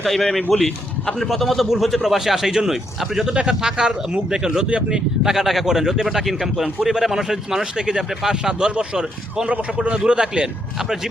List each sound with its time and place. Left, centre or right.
0.0 s a man's voice: centre
1.3 s a man's voice: centre
3.3 s speech: right
5.4 s a man's voice: centre
7.6 s speech: right
8.5 s speech: right
9.5 s a man's voice: right
10.8 s speech: centre